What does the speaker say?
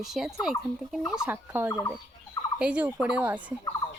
বেশি আছে, এখান থেকে নিয়ে শাক খাওয়া যাবে। এই যে উপরেও আছে।